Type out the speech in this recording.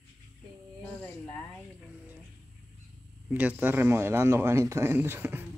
Sí. Todo el aire, mira. Ya está remodelando Juanita adentro.